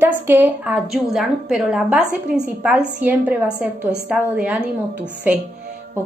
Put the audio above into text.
Que ayudan, pero la base principal siempre va a ser tu estado de ánimo, tu fe.